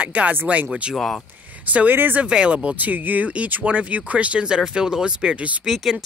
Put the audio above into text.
God's language, you all. So it is available to you, each one of you Christians that are filled with the Holy Spirit, to speak in